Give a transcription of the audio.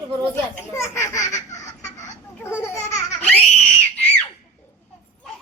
रोज घ्यायचा.